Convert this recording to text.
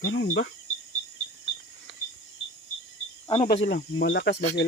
Ganun ba? Ano ba sila? Malakas ba sila?